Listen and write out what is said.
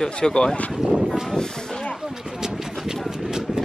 小个。